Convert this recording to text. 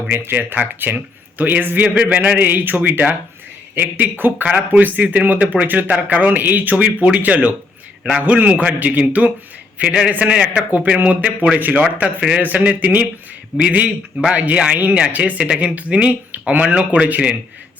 অভিনেত্রীরা থাকছেন। তো এসভিএফ এর ব্যানারে এই ছবিটা একটি খুব খারাপ পরিস্থিতির মধ্যে পড়েছিল। তার কারণ এই ছবির পরিচালক রাহুল মুখার্জি কিন্তু ফেডারেশনের একটা কোপের মধ্যে পড়েছিল, অর্থাৎ ফেডারেশনের তিনি বিধি বা যে আইন আছে সেটা কিন্তু তিনি অমান্য করেছিলেন।